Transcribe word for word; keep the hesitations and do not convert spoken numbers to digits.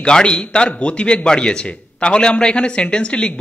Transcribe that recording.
গাড়ি তার গতিবেগ বাড়িয়েছে। তাহলে আমরা এখানে সেন্টেন্সটি লিখব।